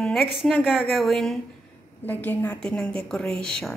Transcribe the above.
Next na gagawin, lagyan natin ng decoration.